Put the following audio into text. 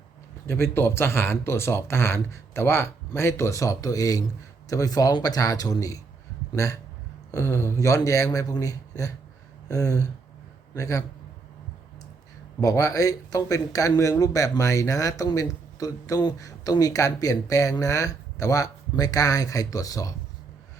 จะไปตรวจทหารตรวจสอบทหาร แต่ว่าไม่ให้ตรวจสอบตัวเอง จะไปฟ้องประชาชนอีกนะ ย้อนแย้งไหมพวกนี้นะ นะครับ บอกว่าเอ้ยต้องเป็นการเมืองรูปแบบใหม่นะ ต้องมีการเปลี่ยนแปลงนะ แต่ว่าไม่กล้าให้ใครตรวจสอบ